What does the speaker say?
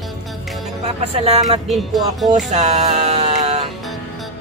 So, nagpapasalamat din po ako sa